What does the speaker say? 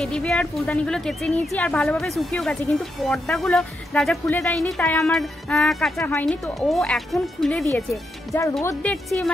Teddy bear ফুলদানিগুলো কেচে নিয়েছি আর ভালোভাবে শুকিয়েও গেছে, কিন্তু পর্দাগুলো রাজা খুলে দেয়নি, তাই আমার কাচা হয়নি। তো ও এখন খুলে দিয়েছে। যা রোদ দেখছি,